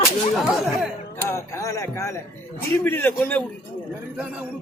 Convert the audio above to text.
காலை காலை இரும்பில கொண்டு போய் விட்டுட்டீங்க. எனக்கு தானே.